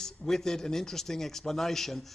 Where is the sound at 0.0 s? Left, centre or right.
Centre.